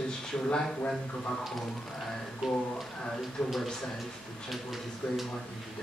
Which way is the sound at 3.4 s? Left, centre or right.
Left.